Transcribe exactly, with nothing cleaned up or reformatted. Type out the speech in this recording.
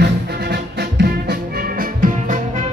(no speech)